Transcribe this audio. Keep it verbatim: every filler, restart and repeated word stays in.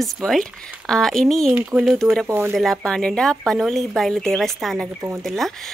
World. ಇನಿ ಎಂಕುಲು ದೂರ ಪೋವೊಂದುಲ್ಲ ಪಾಂಡ ಪನೋಲಿ ಬೈಲು ದೇವಸ್ಥಾನಗ್ ಪೋವೊಂದುಲ್ಲ.